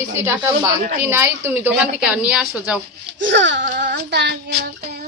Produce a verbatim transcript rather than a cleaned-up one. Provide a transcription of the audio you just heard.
বেশি টাকা বাংতি নাই, তুমি দোকান থেকে নিয়ে আসো যাও।